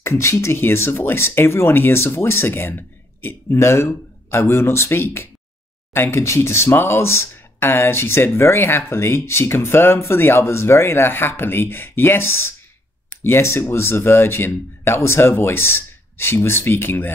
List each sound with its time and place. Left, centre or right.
0.0 s speech: left